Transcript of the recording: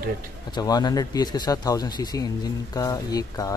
अच्छा, 100 PS के साथ 1000 cc engine का ये कार।